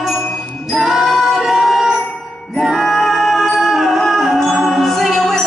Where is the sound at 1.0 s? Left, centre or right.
Centre.